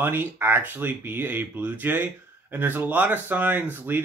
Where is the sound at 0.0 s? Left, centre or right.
Right.